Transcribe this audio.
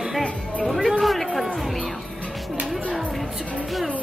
네, 이거 홀리카홀리카 제품이에요. 너무 좋아. 진짜 감사해요.